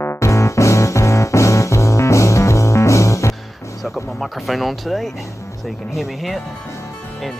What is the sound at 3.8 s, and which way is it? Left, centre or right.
Speech, centre.